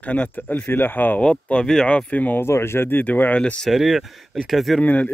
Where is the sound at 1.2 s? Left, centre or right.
Centre.